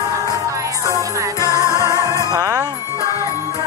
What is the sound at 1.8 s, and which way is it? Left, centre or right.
Music, right.